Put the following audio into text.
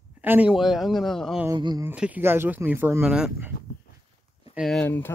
Anyway, I'm gonna take you guys with me for a minute and